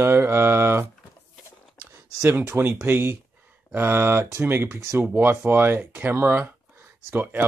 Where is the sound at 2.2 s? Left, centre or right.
Right.